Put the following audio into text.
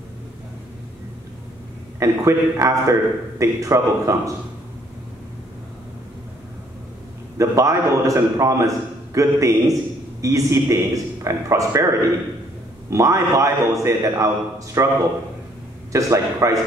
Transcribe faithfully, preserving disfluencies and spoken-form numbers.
And quit after the trouble comes. The Bible doesn't promise good things, easy things, and prosperity. My Bible said that I'll struggle, just like Christ.